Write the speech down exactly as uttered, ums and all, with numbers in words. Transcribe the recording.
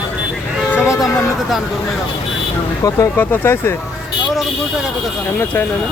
সবাই তো আমরা এমনিতে দান করবো এরকম। কত কত চাইছে? ওরকম কোনো টাকা টোকা চাই না। এমনি চাই না না?